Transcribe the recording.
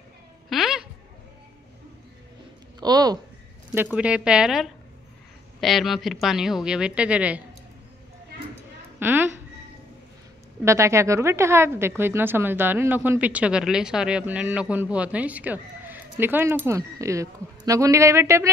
ओ देखो बेटा, ये पैर, और पैर में फिर पानी हो गया बेटे तेरे। बता क्या करूँ बेटे, हाथ देखो इतना समझदार है, नखून पीछे कर ले सारे अपने, नखून बहुत हैं इसके। दिखाओ नखून, ये देखो नखून दिखाई बेटे अपने।